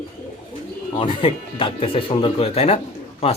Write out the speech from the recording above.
অনেক ডাকতেছে সুন্দর করে, তাই না?